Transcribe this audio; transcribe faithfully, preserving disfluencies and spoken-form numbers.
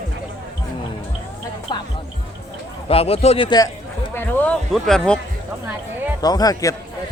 อืม ฝากเบอร์โทรยี่แตะ ศูนย์แปดหก ศูนย์แปดหก สองห้าเจ็ด สองห้าเจ็ด